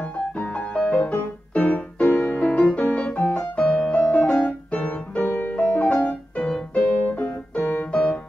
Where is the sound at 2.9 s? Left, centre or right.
Left.